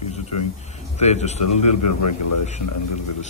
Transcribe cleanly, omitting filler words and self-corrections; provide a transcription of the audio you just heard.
Are doing. They're just a little bit of regulation and a little bit of